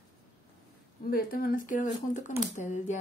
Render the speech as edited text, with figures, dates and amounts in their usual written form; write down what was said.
Yo también las quiero ver junto con ustedes ya.